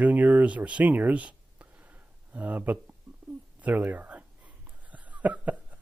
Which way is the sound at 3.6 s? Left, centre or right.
Centre.